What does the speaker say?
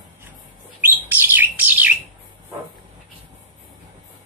(no speech)